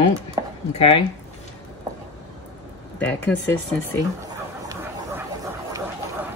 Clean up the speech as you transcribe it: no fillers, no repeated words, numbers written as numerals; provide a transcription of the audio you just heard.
Okay, that consistency.